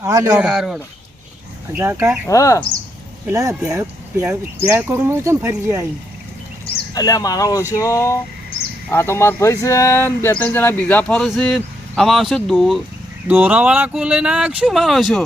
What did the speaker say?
હા, લ્યો. હારું. અજાકા. હા. પેલા ભેળ ભેળ ભેળ કોકનું કેમ ફરી ગયા? એટલે મારા ઓછો આ તો મારા ભાઈ છે ને બે ત્રણ જણા બીજા ફરે છે. આમાં આવશે દોરાવાળા કોઈ લઈને આવ્યા કે શું મારો છો?